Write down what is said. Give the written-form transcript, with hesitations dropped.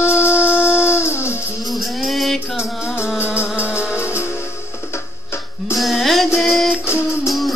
तू है कहाँ, मैं देखूं।